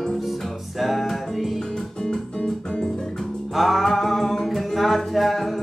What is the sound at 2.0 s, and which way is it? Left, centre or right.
Music, centre.